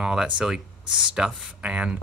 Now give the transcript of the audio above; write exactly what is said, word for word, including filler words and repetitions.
All that silly stuff. And